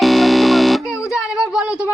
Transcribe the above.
ওকে উজান, এবার বলো তোমার।